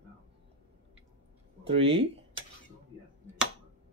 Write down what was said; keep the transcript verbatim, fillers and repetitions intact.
Three.